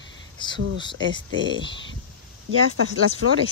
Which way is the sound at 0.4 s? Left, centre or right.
Centre.